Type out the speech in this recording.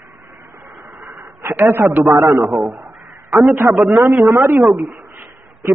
ऐसा दोबारा न हो, अन्यथा बदनामी हमारी होगी कि।